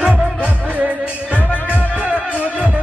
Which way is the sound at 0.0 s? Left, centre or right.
Right.